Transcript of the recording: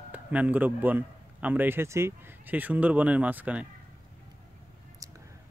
Mangrove বন। আমরা এসেছি সেই সুন্দরবনের মাঝখানে।